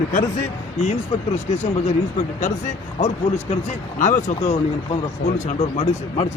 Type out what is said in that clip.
ಕರೆಸಿ, ಈ inspector, station Bazaar inspector ಕರೆಸಿ, ಅವ್ರು ಪೊಲೀಸ್ ಕರೆಸಿ, ನಾವೇ ಸ್ವತಃ ಅವ್ನಿಗೆ ಏನಪ್ಪ ಅಂದ್ರೆ police hand over ಮಾಡಿಸಿ.